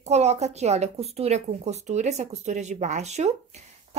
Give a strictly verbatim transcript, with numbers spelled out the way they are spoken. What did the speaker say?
Coloca aqui, olha, costura com costura, essa costura de baixo.